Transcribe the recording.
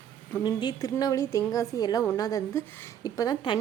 முந்தி திருநெல்வேலி, தென்காசி எல்லாம் ஒன்றா தான் இருந்து இப்போ தான்.